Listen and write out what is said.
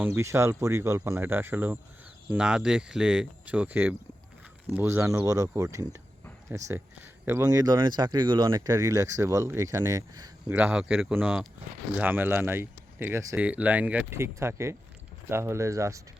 বিশাল পরিকল্পনা, এটা আসলে না দেখলে চোখে বোঝানো বড় কঠিন, ঠিক আছে। এবং এই ধরনের চাকরিগুলো অনেকটা রিল্যাক্সেবল, এখানে গ্রাহকের কোনো ঝামেলা নাই, ঠিক আছে। লাইন গার্ড ঠিক থাকে তাহলে জাস্ট।